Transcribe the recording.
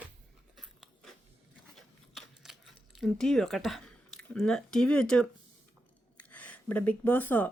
TV വെക്കട്ടെ. ഇന്ന് TV വെച്ച് ഇവിടെ ബിഗ് ബോസോ.